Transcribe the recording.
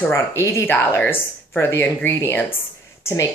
To around $80 for the ingredients to make.